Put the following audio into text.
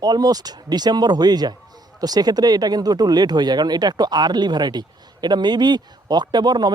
Almost December হয়ে যায়। তো সেক্ষেত্রে এটা কিন্তু একটু লেট হয়ে যায়, কারণ এটা একটু আর্লি ভ্যারাইটি। এটা মেবি অক্টোবর।